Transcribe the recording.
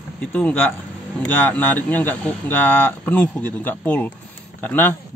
Itu nggak nariknya nggak penuh gitu, nggak full, karena.